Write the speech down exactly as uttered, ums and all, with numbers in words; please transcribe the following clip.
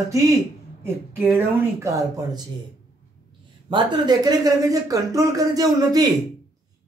નથી, એ કેળવણીકાર પણ છે. માત્ર દેખરેખ રાખે છે, કંટ્રોલ કરે છે એવું નથી.